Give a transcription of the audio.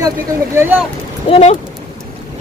Di kayo nagyaya. Ayan oh.